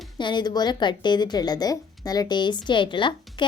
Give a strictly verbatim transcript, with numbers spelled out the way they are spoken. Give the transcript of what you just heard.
ഞാൻ ഇതുപോലെ കട്ട് ചെയ്തിട്ടുള്ളത്. നല്ല ടേസ്റ്റി ആയിട്ടുള്ള.